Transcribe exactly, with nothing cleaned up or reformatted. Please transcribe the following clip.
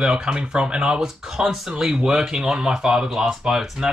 They were coming from, and I was constantly working on my fiberglass boats, and